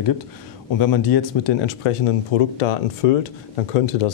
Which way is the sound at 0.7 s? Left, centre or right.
Left.